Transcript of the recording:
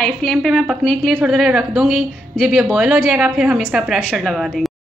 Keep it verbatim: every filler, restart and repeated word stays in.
High flame पे मैं पकने के लिए थोड़ी देर रख दूँगी। जब ये बॉयल हो जाएगा फिर हम इसका प्रेशर लगा देंगे।